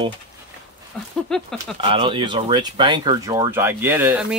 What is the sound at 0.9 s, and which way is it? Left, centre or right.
Speech, centre.